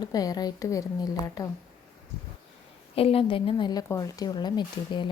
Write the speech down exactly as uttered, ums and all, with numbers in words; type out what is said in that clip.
പെയറായിട്ട് വരുന്നില്ല കേട്ടോ. എല്ലാം തന്നെ നല്ല ക്വാളിറ്റിയുള്ള മെറ്റീരിയൽ.